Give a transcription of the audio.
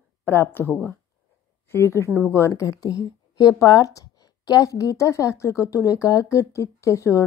प्राप्त होगा। श्री कृष्ण भगवान कहते हैं, हे पार्थ, क्या इस गीता शास्त्र को तूने एकाग्र चित्त से